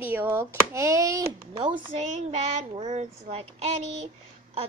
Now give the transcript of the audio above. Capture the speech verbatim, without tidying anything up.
Okay? No saying bad words like any other.